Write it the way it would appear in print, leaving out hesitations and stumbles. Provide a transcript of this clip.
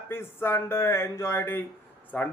Happy Sunday, enjoy day. Sunday.